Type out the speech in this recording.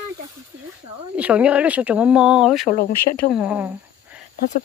Số nhớ lúc số chúng mò, lúc số lồng sẽ thông hả? Nó sẽ.